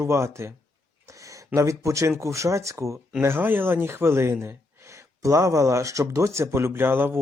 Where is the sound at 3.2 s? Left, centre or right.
Right.